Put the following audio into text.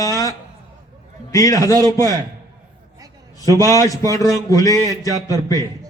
1500 रुपये सुभाष पांडुरंग घोले यांच्यातर्फे.